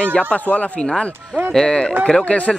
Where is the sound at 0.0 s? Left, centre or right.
Left.